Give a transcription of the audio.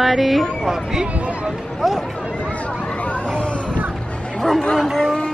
Buddy. Vroom, vroom, vroom.